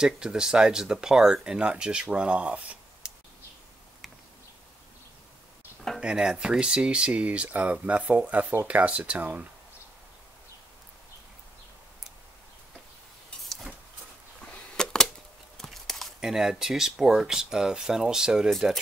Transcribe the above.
Stick to the sides of the part and not just run off. And add 3 cc's of methyl ethyl acetone. And add 2 sporks of phenyl soda.